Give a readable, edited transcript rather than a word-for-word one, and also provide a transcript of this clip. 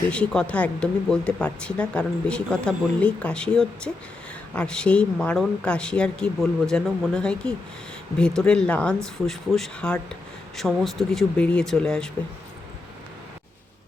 বেশি কথা একদমই বলতে পারছি না, কারণ বেশি কথা বললেই কাশি হচ্ছে। আর সেই মারণ কাশি আর কি বলবো, যেন মনে হয় কি ভেতরের লাংস, ফুসফুস, হার্ট সমস্ত কিছু বেরিয়ে চলে আসবে।